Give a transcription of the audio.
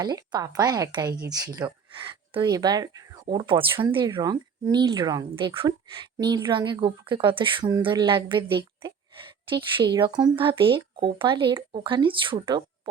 পাপা একাই গেছিল। তো এবার ওর পছন্দের রং নীল রং। দেখুন নীল রঙে গপুকে কত সুন্দর লাগবে দেখতে। ঠিক সেই রকমভাবে গোপালের ওখানে ছোট।